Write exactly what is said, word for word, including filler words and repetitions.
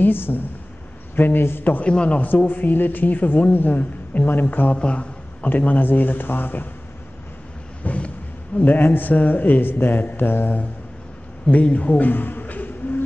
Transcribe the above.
Genießen, wenn ich doch immer noch so viele tiefe Wunden in meinem Körper und in meiner Seele trage? The answer is that uh, being home.